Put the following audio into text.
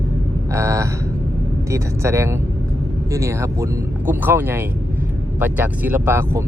ที่แสดง อยู่นี่ครับบุญกุ้มเข้าใหญ่ ประจักษ์ศิลปาคม